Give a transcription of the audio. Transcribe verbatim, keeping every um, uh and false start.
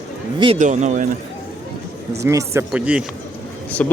Відео новини з місця подій.